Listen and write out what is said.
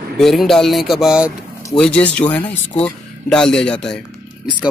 Bearing डालने के बाद वेजेस जो है ना इसको डाल दिया जाता है। इसका।